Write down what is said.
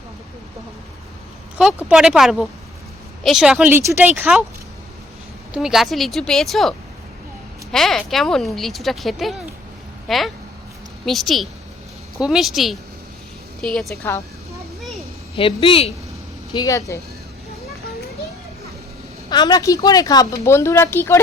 হোক, পরে পারবো। এসো, এখন লিচুটাই খাও। তুমি গাছে লিচু পেয়েছো? হ্যাঁ, কেমন লিচুটা খেতে? হ্যাঁ, মিষ্টি, খুব মিষ্টি। ঠিক আছে, খাও। হেব্বি। ঠিক আছে। আমরা কি করে খাব, বন্ধুরা কি করে?